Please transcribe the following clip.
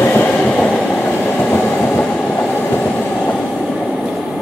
(no speech)